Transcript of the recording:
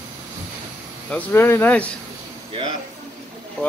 That's very nice. Yeah.